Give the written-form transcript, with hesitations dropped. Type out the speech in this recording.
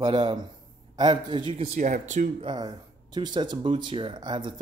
But I have, as you can see, I have two sets of boots here. I have the